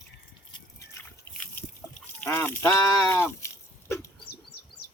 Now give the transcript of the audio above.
थांब थांब.